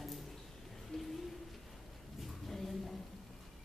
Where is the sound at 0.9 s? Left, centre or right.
Centre.